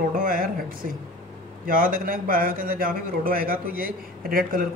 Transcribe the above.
रोडो आया रेड से, याद रखना है बायो के अंदर जहाँ पे भी रोडो आएगा तो ये रेड कलर।